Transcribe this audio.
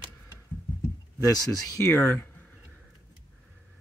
This is here.